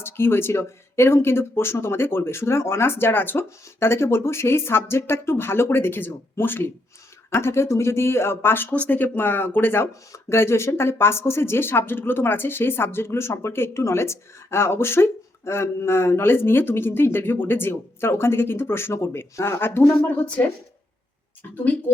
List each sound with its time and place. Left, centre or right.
0.0 s speech: left
20.1 s speech: centre
21.5 s speech: left